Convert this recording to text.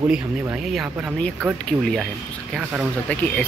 हमने बनाई है, यहाँ पर हमने ये कट क्यों लिया है, उसका क्या कारण हो सकता है कि।